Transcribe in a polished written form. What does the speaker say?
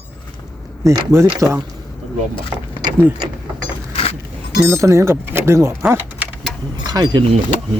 นี่เบอร์12 มันรวมบ่ นี่ นี่แล้วตอนนี้มันกับดึงออกเอ้า ค่ายเทียหนึ่งหรอวะ